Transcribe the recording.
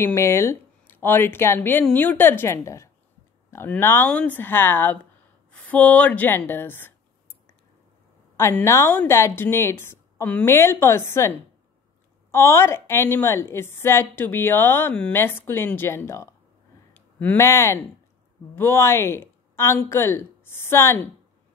Female, or it can be a neuter gender. Now, nouns have four genders. A noun that denotes a male person or animal is said to be a masculine gender. Man, boy, uncle, son.